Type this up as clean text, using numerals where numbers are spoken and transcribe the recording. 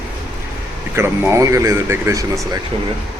ఇక్కడ మామూలుగా లేదు డెకరేషన్ అసలు యాక్చువల్గా.